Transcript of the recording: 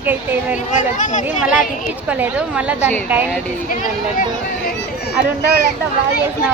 అయితే 20 రూపాయలు వచ్చింది. మళ్ళీ అది ఇప్పించుకోలేదు, మళ్ళీ దానికి కాయలు తీసుకున్నాను లడ్డు. అది ఉండే వాళ్ళంతా బాగా చేసిన.